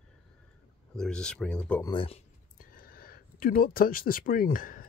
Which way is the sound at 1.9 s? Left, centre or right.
Left.